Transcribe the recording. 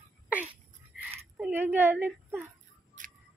Ay, nagagalit pa.